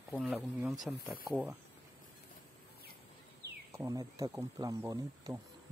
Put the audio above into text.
Con la Unión Santa Coa, conecta con Plan Bonito,